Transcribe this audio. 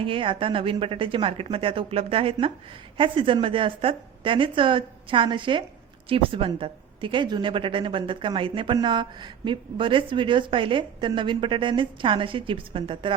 हे आता नवीन बटाटे जे मार्केटमध्ये आता उपलब्ध आहेत ना, ह्या सीझनमध्ये असतात, त्यानेच छान असे चिप्स बनतात. ठीक आहे, जुन्या बटाट्याने बनतात का माहीत नाही, पण मी बरेच व्हिडिओज पाहिले तर नवीन बटाट्यानेच छान असे चिप्स बनतात. तर.